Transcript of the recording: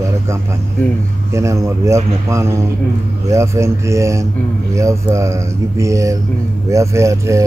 Company. Kenen what we have Mukwano, we have MTN, we have UBL, we have Airtel.